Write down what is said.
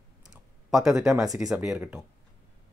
பக்கத்து term as it is அப்படியே இருக்கட்டும்.